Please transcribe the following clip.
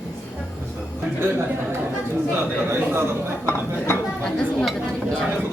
진짜 내가 나이스하다고 생각하는 닭가슴살 드릴게요.